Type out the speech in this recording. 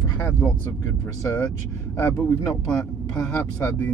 Had lots of good research, but we've not perhaps had the